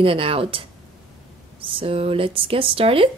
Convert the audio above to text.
In and out. So let's get started.